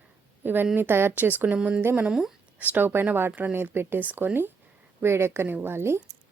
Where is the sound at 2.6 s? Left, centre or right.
Right.